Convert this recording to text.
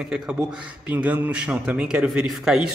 Que acabou pingando no chão. Também quero verificar isso.